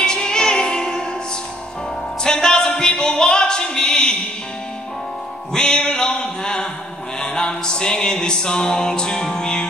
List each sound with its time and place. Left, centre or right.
0.0 s music: centre
2.2 s a sound: centre
5.5 s music: centre